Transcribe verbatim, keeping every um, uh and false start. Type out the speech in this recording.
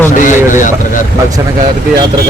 ഉണ്ട് ഈ ഒരു ഭക്ഷണക്കാർക്ക്, യാത്രക്കാർക്ക്.